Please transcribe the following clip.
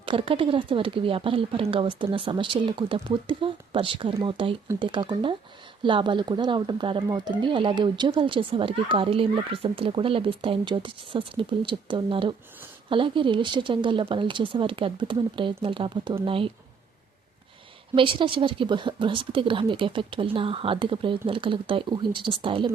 కర్కాటక రాశి వారికి వ్యాపారాల పరంగా వస్తున్న సమస్యలను కూడా పూర్తిగా పరిష్కారం అవుతాయి. అంతేకాకుండా లాభాలు కూడా రావడం ప్రారంభమవుతుంది. అలాగే ఉద్యోగాలు చేసే వారికి కార్యాలయంలో ప్రశంసలు కూడా లభిస్తాయని జ్యోతిష శాస్త్ర నిపుణులు చెప్తూ ఉన్నారు. అలాగే రియల్ ఎస్టేట్ రంగాల్లో పనులు చేసే వారికి అద్భుతమైన ప్రయత్నాలు రాబోతూ ఉన్నాయి. మేషరాశి వారికి బృహస్పతి గ్రహం యొక్క ఎఫెక్ట్ వలన ఆర్థిక ప్రయోజనాలు కలుగుతాయి. ఊహించిన స్థాయిలో.